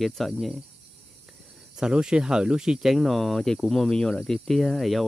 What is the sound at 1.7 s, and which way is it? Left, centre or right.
Speech, centre.